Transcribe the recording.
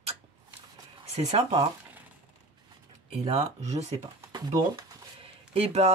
C'est sympa. Et là, je sais pas. Bon. Et ben,